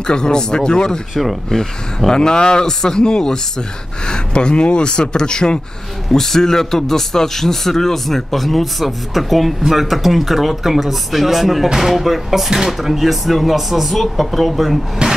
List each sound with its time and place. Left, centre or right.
0.0 s speech: left
2.1 s speech: left
6.1 s speech: centre
15.0 s rub: right